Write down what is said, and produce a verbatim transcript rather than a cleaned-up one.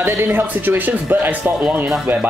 That didn't help situations, but I stalled long enough whereby